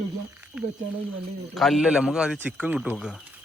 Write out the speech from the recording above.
കല്ലല്ല, നമുക്ക് ആദ്യം ചിക്കൻ കിട്ടും നോക്കുക.